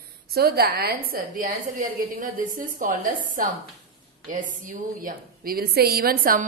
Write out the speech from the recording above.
So the answer we are getting now, this is called as sum. S-U-M. We will say even sum.